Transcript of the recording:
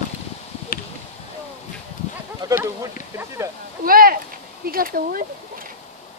I got the wood. Can you see that? Where? You got the wood?